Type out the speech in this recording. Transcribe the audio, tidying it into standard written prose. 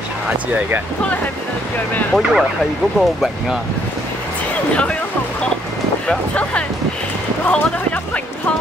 茶字嚟嘅。唔通你係以為咩啊？我以為係嗰個榮啊。之前有個同學咩啊？真係話我哋去飲榮湯。